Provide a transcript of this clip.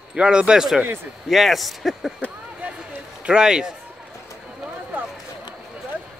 You are the best, sir. Easy. Yes. Try it.